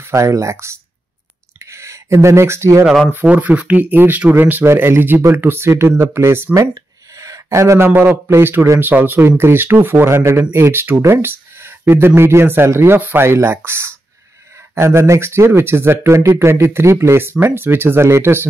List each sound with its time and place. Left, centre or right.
0.0 s speech: right
3.1 s speech: right
7.2 s a sound: right
7.9 s speech: right